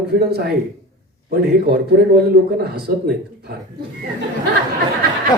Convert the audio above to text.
Confidence आहे, पण हे कॉर्पोरेटवाले लोकांना हसत नाहीत फार.